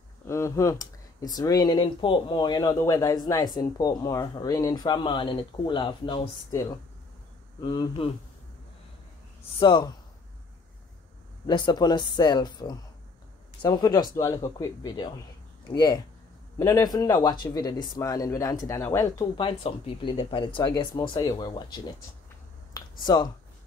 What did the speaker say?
It's raining in Portmore. You know, the weather is nice in Portmore. Raining from morning, it cool off now still. So, bless up on yourself. So I could just do a little quick video. Yeah. I don't know if you watch a video this morning with Auntie Donna. Well, 2 point some people in the planet, so I guess most of you were watching it. So,